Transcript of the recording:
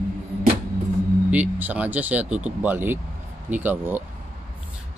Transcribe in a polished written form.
Tapi sengaja saya tutup balik ni cover.